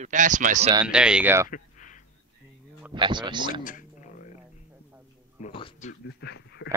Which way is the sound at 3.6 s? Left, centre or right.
Left.